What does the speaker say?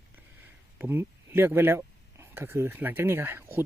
ผมเลือกไว้แล้ว ก็คือหลังจากนี้ก็ขุด